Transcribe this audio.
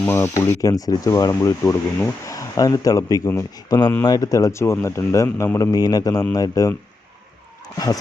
പുളിക്കനുസരിച്ച് വാളംപുളി ഇട്ട് കൊടുക്കുന്നു. അതിന് തിളപ്പിക്കുന്നു. ഇപ്പോൾ നന്നായിട്ട് തിളച്ച് വന്നിട്ടുണ്ട്. നമ്മുടെ മീനൊക്കെ നന്നായിട്ട് ആ.